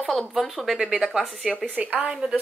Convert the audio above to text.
Falou, vamos pro BBB da classe C. Eu pensei, ai meu Deus,